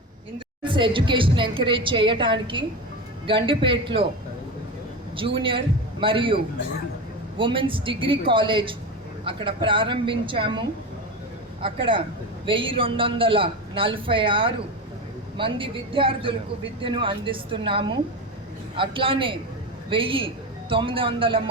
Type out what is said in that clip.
Education encourage చేయటానికి గండిపేటలో junior మరియు women's degree college అక్కడ ప్రారంభించాము. అక్కడ 1246 మంది విద్యార్థులకు విద్యను అందిస్తున్నాము. అట్లానే 1900.